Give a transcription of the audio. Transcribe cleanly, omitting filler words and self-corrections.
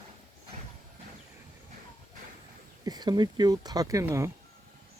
এখানে কেউ থাকে না।